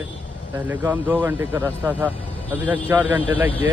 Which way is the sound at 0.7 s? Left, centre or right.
Centre.